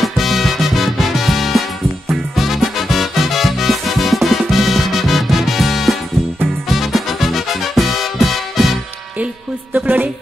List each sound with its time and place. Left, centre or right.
0.0 s music: centre
9.8 s speech: right